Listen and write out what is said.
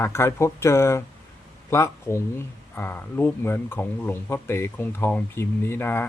หากใครพบเจอ พระผง รูปเหมือนของหลวงพ่อเต๋คงทองพิมพ์นี้นะ